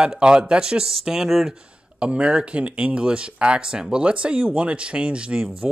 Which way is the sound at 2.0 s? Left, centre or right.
Right.